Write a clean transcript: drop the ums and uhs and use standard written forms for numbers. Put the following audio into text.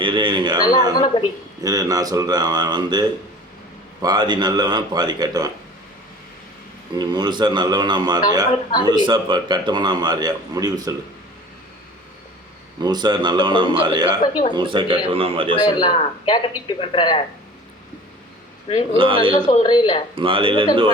இரு, இருங்க. நல்லா தானே படி. இரு, நான் சொல்கிறேன். அவன் வந்து பாதி நல்லவன், பாதி கெட்டவன். நீ முழுசாக நல்லவனா மாறியா, முழுசாக கெட்டவனா மாறியா, முடிவு சொல்லு. முழுசாக நல்லவனா மாறியா, முழுசாக கெட்டவனா மாறியா சொல்லு. போயிடலாம். கேட்கறது இப்படி பண்ற. இவ்வளவு நல்லா சொல்றீல. நாளையிலேருந்து.